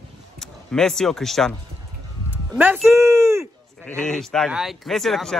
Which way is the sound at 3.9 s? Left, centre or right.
Centre.